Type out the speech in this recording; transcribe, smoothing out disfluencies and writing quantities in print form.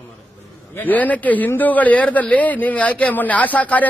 ಏನಕ್ಕೆ ಹಿಂದೂಗಳ ಏರದಲ್ಲಿ ನೀವು ಯಾಕೆ ಮೊನ್ನೆ ಆಶಾ ಕಾರ್ಯ?